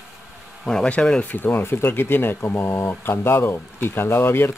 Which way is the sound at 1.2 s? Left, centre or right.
Left.